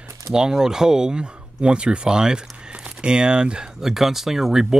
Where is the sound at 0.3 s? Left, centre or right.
Centre.